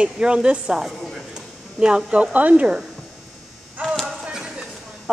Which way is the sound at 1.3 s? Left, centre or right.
Centre.